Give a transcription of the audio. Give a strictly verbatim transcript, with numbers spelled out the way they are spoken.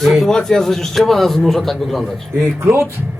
Sytuacja życiowa nas zmusza tak wyglądać. I klut.